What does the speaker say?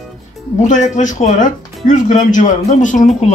Burada yaklaşık olarak 100 gram civarında mısır unu kullanıyorum.